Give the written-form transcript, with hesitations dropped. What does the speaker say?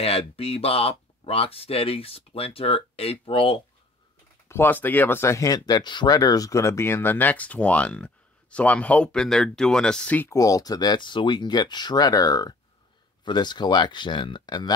Had Bebop, Rocksteady, Splinter, April. Plus, they gave us a hint that Shredder's going to be in the next one. So I'm hoping they're doing a sequel to this so we can get Shredder for this collection. And